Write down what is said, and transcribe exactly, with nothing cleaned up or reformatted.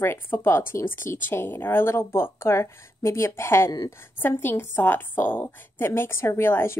Football team's keychain or a little book or maybe a pen, something thoughtful that makes her realize you.